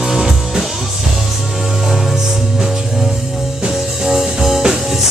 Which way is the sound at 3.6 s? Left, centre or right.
Centre.